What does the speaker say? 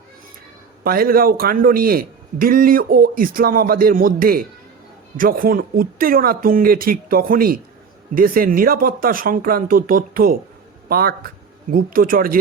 পাহেলগাঁও কাণ্ড নিয়ে দিল্লি ও ইসলামাবাদের মধ্যে যখন উত্তেজনা তুঙ্গে, ঠিক তখনই দেশের নিরাপত্তা সংক্রান্ত তথ্য পাক গুপ্তচর।